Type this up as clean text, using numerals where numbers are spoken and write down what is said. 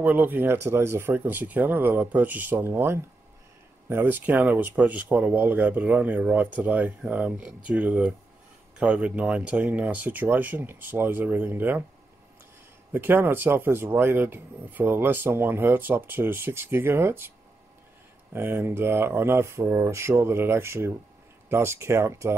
We're looking at today is a frequency counter that I purchased online. Now this counter was purchased quite a while ago, but it only arrived today due to the COVID-19 situation. Slows everything down. The counter itself is rated for less than 1 hertz up to 6 gigahertz. And I know for sure that it actually does count.